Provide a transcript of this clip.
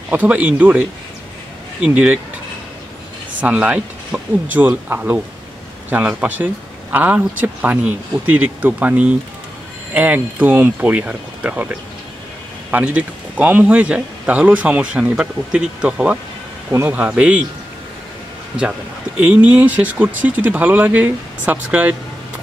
অথবা ইনডোরে indirect Sunlight বা উজ্জ্বল আলো জানলার পাশে। আর হচ্ছে পানি, অতিরিক্ত পানি একদম পরিহার করতে হবে। পানি যদি একটু কম হয়ে যায় তাহলেও সমস্যা নেই, বাট অতিরিক্ত হওয়া কোনোভাবেই যাবে না। তো এই নিয়ে শেষ করছি। যদি ভালো লাগে সাবস্ক্রাইব।